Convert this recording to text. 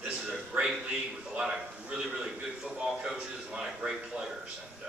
This is a great league with a lot of really, really good football coaches, a lot of great players, and